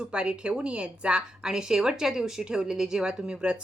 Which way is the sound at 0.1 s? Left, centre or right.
Centre.